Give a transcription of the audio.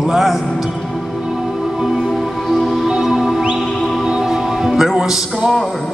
Land. There were scars.